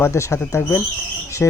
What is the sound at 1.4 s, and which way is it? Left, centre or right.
Speech, left.